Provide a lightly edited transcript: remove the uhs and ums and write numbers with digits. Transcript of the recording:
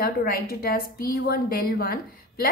Have to write it as P1 del 1 plus